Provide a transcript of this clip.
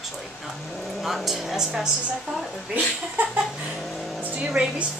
Actually, not as fast as I thought it would be. Let's do your rabies.